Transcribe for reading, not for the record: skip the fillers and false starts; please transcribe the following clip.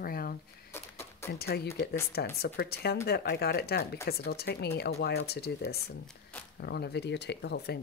Around until you get this done. So pretend that I got it done, because it'll take me a while to do this, and I don't want to videotape the whole thing.